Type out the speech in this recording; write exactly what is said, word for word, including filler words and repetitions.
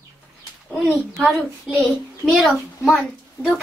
उनीहरूले मेरो मन।